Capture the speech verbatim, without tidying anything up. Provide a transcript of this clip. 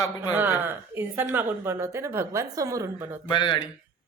मागून बनवते. हा, इन्सान मागून बनवते ना, भगवान समोरून बनवते. बैलगाडी.